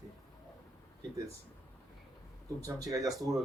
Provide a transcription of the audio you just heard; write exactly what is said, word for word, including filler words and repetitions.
इथेच. तुमची आमची काही जास्त ओळख.